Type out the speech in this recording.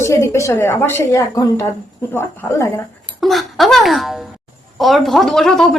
সেদিক প্রেশারে আবার সেই 1 ঘন্টা, আর ভালো লাগে না। আমা আমা ওর ভাত বসাতে হবে।